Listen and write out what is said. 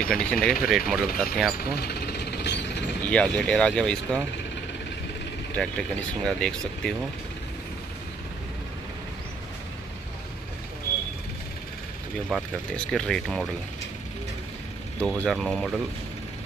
Condition देखें, फिर rate model बताते हैं आपको। ये आगे टायर आ गया भाई इसका। ट्रैक्टर कंडीशन वगैरह देख सकते हो। तो अभी हम बात करते हैं इसके rate model. 2009 model.